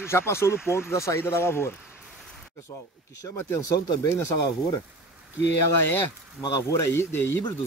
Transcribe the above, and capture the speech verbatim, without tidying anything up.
Já passou do ponto da saída da lavoura. Pessoal, o que chama atenção também nessa lavoura, que ela é uma lavoura de híbridos.